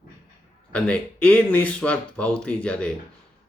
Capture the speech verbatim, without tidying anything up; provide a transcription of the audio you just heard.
અને એ નિસ્વાર્થ ભાવથી જ્યારે.